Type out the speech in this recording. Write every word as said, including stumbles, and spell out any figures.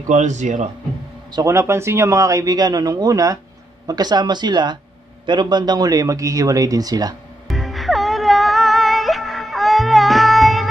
Equals zero. So kung napansin nyo mga kaibigan, no, nung una, magkasama sila, pero bandang huli, maghihiwalay din sila. Aray, aray.